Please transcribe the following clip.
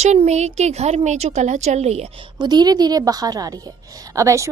में के घर में जो कलह चल रही है वो धीरे धीरे बाहर आ रही है। अब।